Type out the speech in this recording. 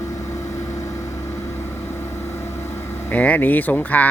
แหมหนีสงคราม